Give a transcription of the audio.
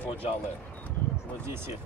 Ходжалы. Но здесь их.